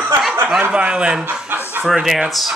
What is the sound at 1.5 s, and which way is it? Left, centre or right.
Chicken, right.